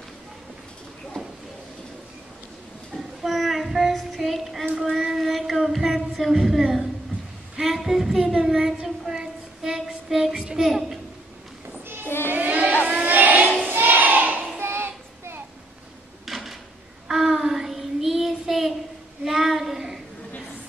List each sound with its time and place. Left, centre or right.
3.2 s child singing: centre
7.6 s female singing: centre
8.5 s child singing: centre
10.3 s a child's voice: centre
12.3 s a sound: right
12.8 s vehicle: right
13.7 s a sound: right
14.6 s child singing: right
16.3 s a sound: centre
17.1 s child singing: centre